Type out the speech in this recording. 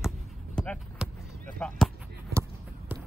Left. Left.